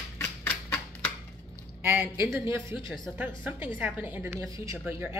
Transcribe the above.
And in the near future, so something is happening in the near future, but your